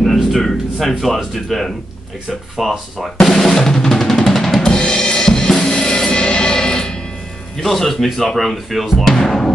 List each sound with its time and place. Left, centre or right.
0.0 s speech: centre
3.3 s drum: centre
4.6 s drum kit: left
7.6 s speech: centre
9.0 s music: centre